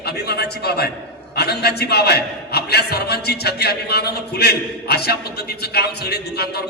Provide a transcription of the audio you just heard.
अभिमानाची बाब आहे, आनंदाची बाब आहे. आपल्या सर्वांची छाती अभिमानानं फुलेल अशा पद्धतीचं काम सगळे दुकानदार.